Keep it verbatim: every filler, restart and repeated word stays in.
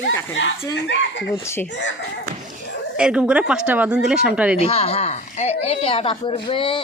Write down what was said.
বুঝছি, এরকম করে পাঁচটা বাঁধন দিলে সামটা রেডি। হ্যাঁ হ্যাঁ, এটা এটা পড়বে।